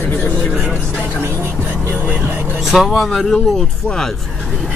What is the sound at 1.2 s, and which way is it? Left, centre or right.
Music, right.